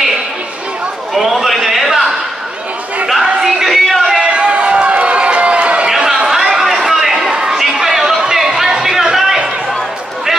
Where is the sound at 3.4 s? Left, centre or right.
Centre.